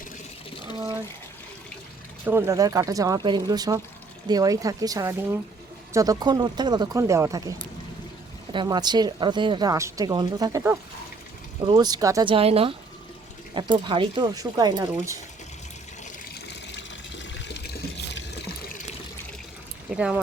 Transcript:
আর তোমার দাদার কাটা জামা প্যান্টগুলো সব দেওয়াই থাকে সারাদিন, যতক্ষণ রোদ থাকে ততক্ষণ দেওয়া থাকে। এটা মাছের আড়তে একটা আষ্টে গন্ধ থাকে তো, রোজ কাচা যায় না, এত ভারী তো শুকায় না রোজ। এটা আমার।